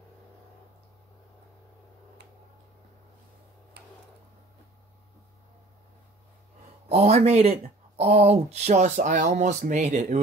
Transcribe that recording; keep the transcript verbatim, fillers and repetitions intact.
Oh, I made it! Oh, just, I almost made it. It